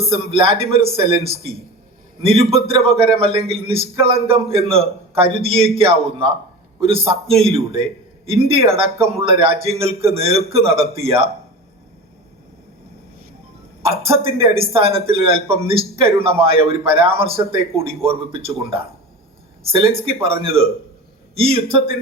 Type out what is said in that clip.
ദിവസം Vladimir Zelensky നിരുപദ്രവകരം അല്ലെങ്കിൽ നിഷ്കളങ്കം എന്ന് കരുതിയേക്കാവുന്ന ഒരു സംജ്ഞയിലൂടെ ഇന്ത്യ അടക്കമുള്ള രാജ്യങ്ങൾക്ക് നേർക്ക് നടത്തിയ അർത്ഥത്തിന്റെ അടിസ്ഥാനത്തിൽ അല്പം നിഷ്കരുണമായ ഒരു പരാമർശത്തെ കൂടി ഓർമ്മിപ്പിച്ചുകൊണ്ടാണ് സെലൻസ്കി പറഞ്ഞത്. ഈ യുദ്ധത്തിന്റെ